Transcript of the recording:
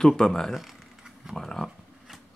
Plutôt pas mal. Voilà.